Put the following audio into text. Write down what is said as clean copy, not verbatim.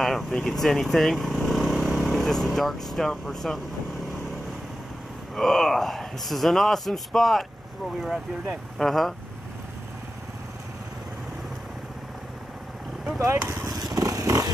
I don't think it's anything. It's just a dark stump or something. Ugh, this is an awesome spot. This is where we were at the other day. Uh-huh. Bye.